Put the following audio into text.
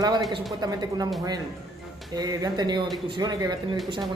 Hablaba de que supuestamente que una mujer habían tenido discusiones, que había tenido discusiones con